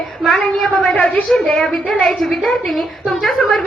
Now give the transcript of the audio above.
माननीय बबनरावजी शिंदे या विद्यालयाची विद्यार्थिनी तुमच्यासमोर.